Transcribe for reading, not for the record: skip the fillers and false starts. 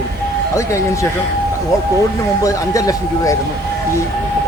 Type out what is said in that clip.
അത് കഴിഞ്ഞതിന് ശേഷം കോവിഡിന് മുമ്പ് 5.5 ലക്ഷം രൂപയായിരുന്നു ഈ.